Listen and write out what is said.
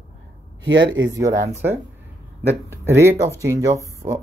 Here is your answer, that rate of change of